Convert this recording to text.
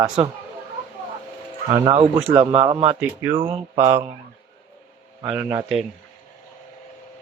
Piraso. Naubos lang mga kamatik yung pang ano natin.